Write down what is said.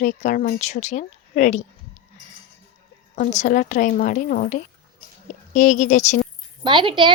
ಕಾಳು manchurian ready. ಒಂದು ಸಲ ಟ್ರೈ ಮಾಡಿ ನೋಡಿ ಹೇಗಿದೆ ಚಿನ್ನ. ಬಾಯ್ ಬಿಟ್ಟೆ.